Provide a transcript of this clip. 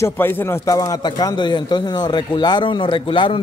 Muchos países nos estaban atacando, dijo, entonces nos recularon, nos recularon.